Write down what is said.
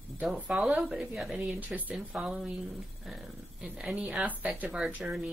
don't follow, but if you have any interest in following in any aspect of our journey,